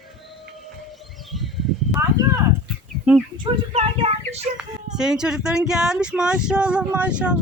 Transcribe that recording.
Aynur, bu çocuklar gelmiş ya. Senin çocukların gelmiş maşallah maşallah.